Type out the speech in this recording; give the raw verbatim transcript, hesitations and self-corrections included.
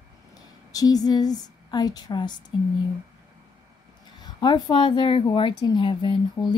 Jesus, I trust in you. Our Father, who art in heaven, holy